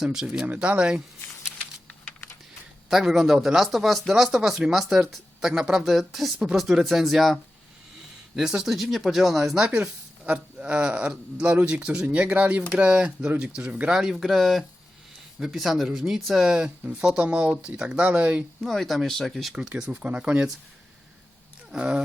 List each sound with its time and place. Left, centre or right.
0.0 s speech: centre
0.4 s speech: right
2.9 s speech: centre
8.4 s speech: centre
13.9 s speech: centre
16.5 s speech: centre
18.6 s speech: centre
19.5 s speech: centre
19.9 s speech: right
21.7 s speech: centre